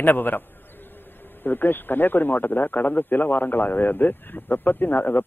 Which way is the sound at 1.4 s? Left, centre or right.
Left.